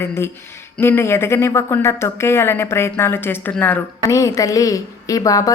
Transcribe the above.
నిన్ను ఎదగనివ్వకుండా తొక్కేయాలనే ప్రయత్నాలు చేస్తున్నారు. కానీ తల్లి, ఈ బాబా.